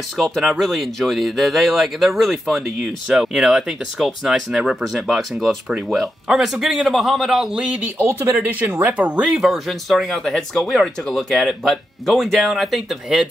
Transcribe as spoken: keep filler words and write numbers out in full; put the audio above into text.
Sculpt, and I really enjoy these. They, they like, they're really fun to use. So, you know, I think the sculpt's nice and they represent boxing gloves pretty well. All right, man, so getting into Muhammad Ali, the Ultimate Edition referee version, starting out the head sculpt. We already took a look at it, but going down, I think the head